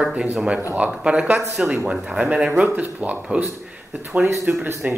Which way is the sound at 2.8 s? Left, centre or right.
Right.